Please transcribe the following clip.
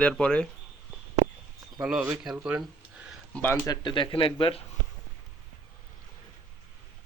দেওয়ার পরে ভালোভাবে খেয়াল করেন, বান চারটে দেখেন একবার।